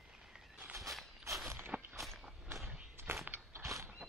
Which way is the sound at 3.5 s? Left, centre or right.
Right.